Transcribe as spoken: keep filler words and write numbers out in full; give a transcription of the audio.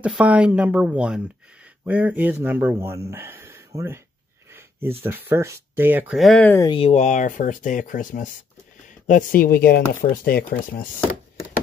To find number one. Where is number one? What is the first day of Christmas? There you are, first day of Christmas. Let's see what we get on the first day of Christmas.